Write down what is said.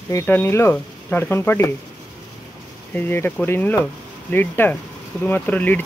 এটা নিল ঝাড়খণ্ড পার্টি, এই যে এটা করে নিল লিডটা, শুধুমাত্র লিড।